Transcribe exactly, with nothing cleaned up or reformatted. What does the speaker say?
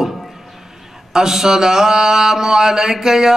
अस्सलामु अलैका या।